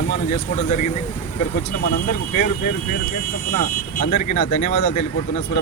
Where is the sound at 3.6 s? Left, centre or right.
Left.